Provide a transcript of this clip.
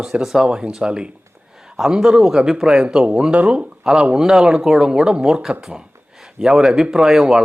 శిరసావహించాలి. అందరూ ఒక అభిప్రాయంతో ఉండరు. అలా ఉండాలనుకోవడం కూడా మూర్ఖత్వం. ఎవరి అభిప్రాయం వాళ్ళ.